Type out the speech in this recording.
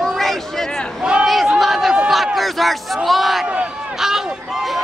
These motherfuckers are SWAT out.